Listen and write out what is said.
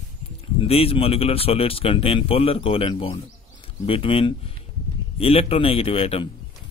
These molecular solids contain polar covalent bond between electronegative atom.